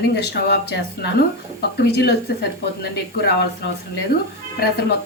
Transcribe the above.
ఇంకా stove off చేస్తున్నాను. ఒక్క విజిల్ వస్తే సరిపోతుందండి, ఎక్కువ రావాల్సిన అవసరం లేదు. ప్రెషర్ మొత్తం.